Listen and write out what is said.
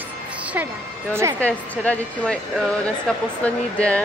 Středa. Jo, dneska je středa, děti mají dneska poslední den.